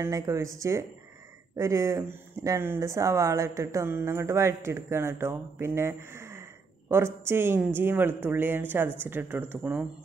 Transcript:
എണ്ണയൊക്കെ ഒഴിച്ച് ഒരു 2 സവാള ഇട്ടിട്ട് ഒന്നങ്ങോട്ട് വഴറ്റിയെടുക്കുകയാണ് കേട്ടോ. പിന്നെ കുറച്ച് ഇഞ്ചിയും വെളുത്തുള്ളിയും ചതച്ചിട്ട് ഇട്ട് കൊടുത്തുക്കണു.